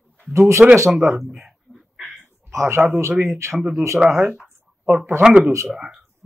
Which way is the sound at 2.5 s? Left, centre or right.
Right.